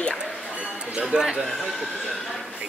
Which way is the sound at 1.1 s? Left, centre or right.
Centre.